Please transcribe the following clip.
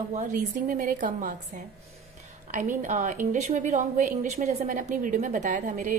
हुआ, रीजनिंग में मेरे कम मार्क्स हैं। I mean English में भी रॉन्ग हुए। इंग्लिश में जैसे मैंने अपनी वीडियो में बताया था, मेरे